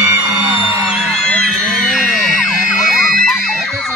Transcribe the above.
โอเค